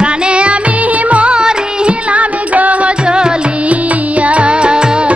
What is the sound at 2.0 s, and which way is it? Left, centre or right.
Music, right.